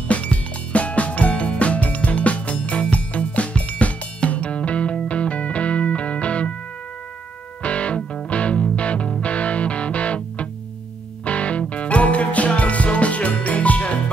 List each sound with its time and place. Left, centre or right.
0.1 s music: left
7.6 s music: left